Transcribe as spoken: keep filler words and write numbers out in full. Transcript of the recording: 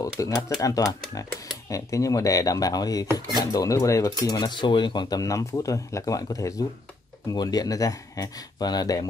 Tự ngắt rất an toàn. Đấy. Thế nhưng mà để đảm bảo thì các bạn đổ nước vào đây và khi mà nó sôi lên khoảng tầm năm phút thôi là các bạn có thể rút nguồn điện nó ra và là để.